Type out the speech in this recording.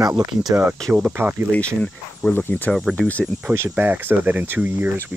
Not looking to kill the population. We're looking to reduce it and push it back so that in 2 years we